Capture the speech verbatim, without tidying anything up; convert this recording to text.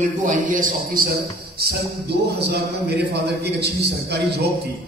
To I A S officer. सन दो हज़ार में मेरे फादर की एक अच्छी सरकारी जॉब थी।